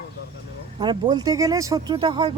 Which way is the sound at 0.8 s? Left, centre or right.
Centre.